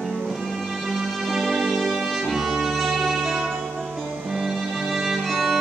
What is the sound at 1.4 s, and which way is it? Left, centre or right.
Music, centre.